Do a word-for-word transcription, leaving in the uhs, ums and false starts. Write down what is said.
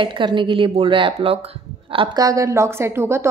Set करने के लिए बोल रहा है ऐप लॉक। आपका अगर लॉक सेट होगा तो।